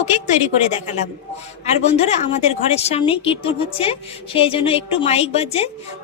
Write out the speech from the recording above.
Cake তৈরি করে দেখালাম। আর বন্ধুরা, আমাদের ঘরের সামনেই কীর্তন হচ্ছে, সেই জন্য একটু মাইক বাজছে।